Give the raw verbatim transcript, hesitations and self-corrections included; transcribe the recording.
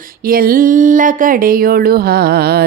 ಎಲ್ಲ ಕಡೆಯೊಳು.